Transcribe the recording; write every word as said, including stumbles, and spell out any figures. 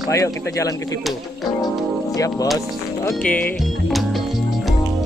Ayo kita jalan ke situ. Siap, bos. Oke.